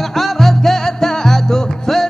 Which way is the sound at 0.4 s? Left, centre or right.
Centre.